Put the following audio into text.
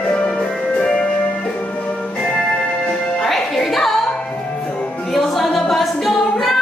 All right, here we go. The wheels on the bus go round.